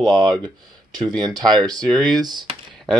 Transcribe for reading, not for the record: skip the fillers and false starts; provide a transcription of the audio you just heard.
Prologue to the entire series. And